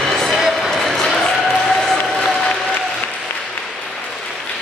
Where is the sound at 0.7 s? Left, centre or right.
Centre.